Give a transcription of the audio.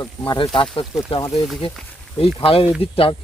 মাঠের কাজ টাজ করছে। আমাদের এদিকে এই খালের এদিকটা।